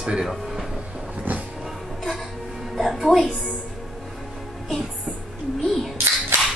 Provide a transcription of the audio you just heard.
Video. That voice. It's me.